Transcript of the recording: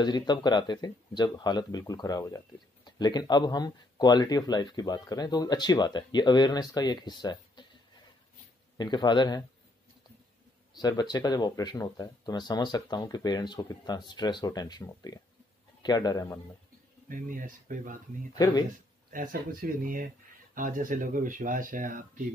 Surgery तब कराते थे जब हालत बिल्कुल ख़राब हो जाती थी, लेकिन अब हम quality of life की बात कर रहे हैं, तो अच्छी बात है, ये अवेयरनेस का ही एक हिस्सा है। इनके फादर हैं सर, बच्चे का जब ऑपरेशन होता है तो मैं समझ सकता हूँ कि पेरेंट्स को कितना स्ट्रेस और टेंशन होती है। क्या डर है मन में? नहीं, ऐसी कोई बात नहीं। फिर भी ऐसा कुछ भी नहीं है। आज जैसे लोगों को विश्वास है आपकी।